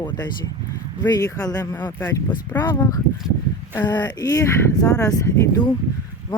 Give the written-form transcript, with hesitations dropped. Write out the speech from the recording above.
Продажі. Виїхали ми опять по справах. І зараз йду.